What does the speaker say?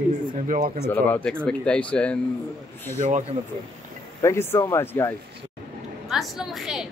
It's gonna be a walk in the park. It's all about expectation. It's gonna be a walk in the park. Thank you so much, guys. מה שלומכם?